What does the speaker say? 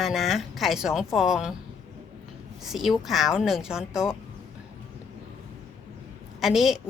นะ ไข่2 ฟอง ซีอิ๊วขาว1 ช้อนโต๊ะ อันนี้